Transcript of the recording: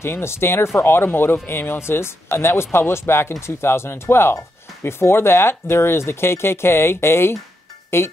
The standard for automotive ambulances, and that was published back in 2012. Before that, there is the KKK A.